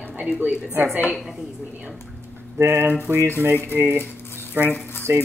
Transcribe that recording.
I do believe it's 6'8". I think he's medium. Then please make a strength saving.